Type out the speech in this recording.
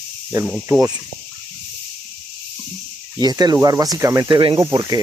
Del Montuoso. Y este lugar básicamente vengo porque